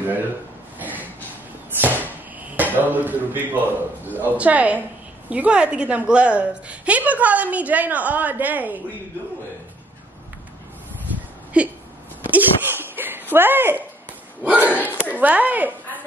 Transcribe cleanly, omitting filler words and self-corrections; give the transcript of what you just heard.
Don't look through the peephole though. Just open Trey, you gonna have to get them gloves. He been calling me Jana all day. What are you doing? What? What? What?